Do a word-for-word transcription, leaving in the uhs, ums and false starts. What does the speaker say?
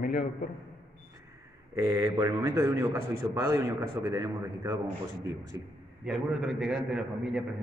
Familia, doctor? Eh, por el momento es el único caso hisopado y el único caso que tenemos registrado como positivo, sí. ¿Y algún otro integrante de la familia?